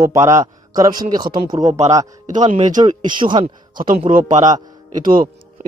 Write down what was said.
Para, corruption ke khotom kuribo para, etu khan major issue khan khotom kuribo para, etu.